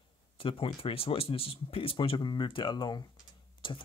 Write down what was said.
to the point 3. So what it's done is just pick this point up and moved it along to